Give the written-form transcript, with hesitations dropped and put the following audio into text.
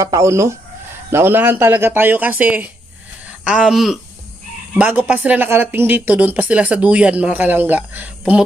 Taon, no? Naunahan talaga tayo kasi bago pa sila nakarating dito, doon pa sila sa duyan, mga kalangga.